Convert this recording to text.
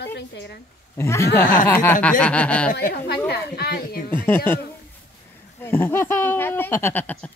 Otro integrante. Como dijo, falta alguien. Bueno, pues fíjate.